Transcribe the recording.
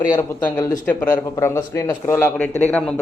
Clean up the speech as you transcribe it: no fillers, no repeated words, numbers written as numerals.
புத்தகங்கள் லிஸ்ட்டை பெற போகிறாங்க. ஸ்க்ரீனில் ஸ்க்ரோல் ஆகக்கூடிய டெலிகிராம் நம்பர்.